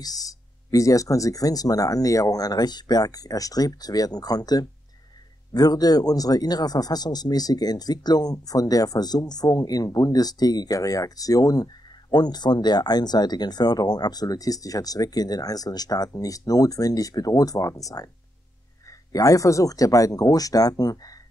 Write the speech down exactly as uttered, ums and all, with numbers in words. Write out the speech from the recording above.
Wie sie als Konsequenz meiner Annäherung an Rechberg erstrebt werden konnte, würde unsere innere verfassungsmäßige Entwicklung von der Versumpfung in bundestägiger Reaktion und von der einseitigen Förderung absolutistischer Zwecke in den einzelnen Staaten nicht notwendig bedroht worden sein. Die Eifersucht der beiden Großstaaten